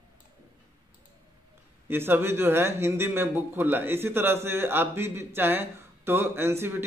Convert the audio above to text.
ये सभी जो है हिंदी में बुक खुला। इसी तरह से आप भी चाहें तो NCVT।